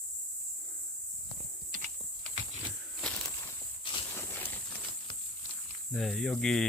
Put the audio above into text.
네, 여기